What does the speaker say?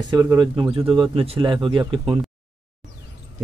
Flexible cover जितना मजबूत होगा उतनी अच्छी लाइफ होगी आपके फ़ोन।